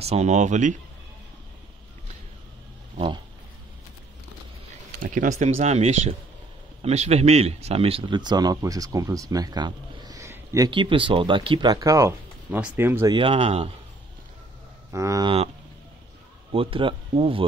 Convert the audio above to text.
Nova ali. Ó. Aqui nós temos a ameixa. Ameixa vermelha, essa ameixa tradicional que vocês compram no supermercado. E aqui, pessoal, daqui pra cá, ó, nós temos aí a outra uva.